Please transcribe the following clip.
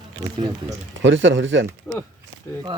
হরিচান হরিচান।